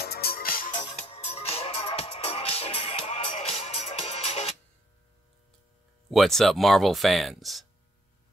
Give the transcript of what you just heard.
What's up, Marvel fans?